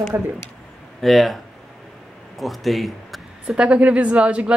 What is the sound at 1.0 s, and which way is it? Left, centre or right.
Speech, centre.